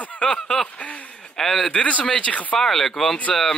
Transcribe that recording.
En dit is een beetje gevaarlijk, want